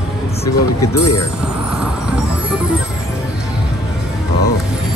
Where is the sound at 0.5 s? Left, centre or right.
Left.